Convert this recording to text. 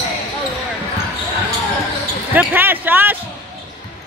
Good pass, Josh.